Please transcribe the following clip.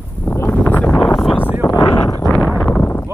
Onde você pode fazer uma boca de ar.